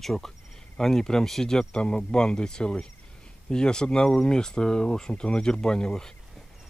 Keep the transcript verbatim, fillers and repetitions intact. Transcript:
Они прям сидят там бандой целой. И я с одного места, в общем-то, надербанил их.